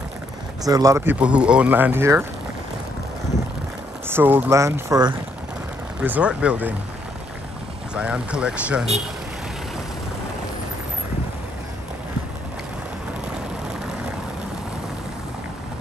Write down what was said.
So a lot of people who own land here sold land for resort building. Zion Collection.